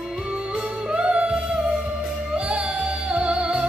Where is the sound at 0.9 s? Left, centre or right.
Right.